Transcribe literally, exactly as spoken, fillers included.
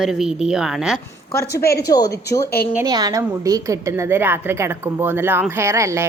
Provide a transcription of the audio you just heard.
ഒരു വീഡിയോ ആണ്. കുറച്ച് പേര് ചോദിച്ചു എങ്ങനെയാണ് മുടി കെട്ടുന്നത് രാത്രി കിടക്കുമ്പോൾ എന്ന്, ലോങ് ഹെയർ അല്ലേ.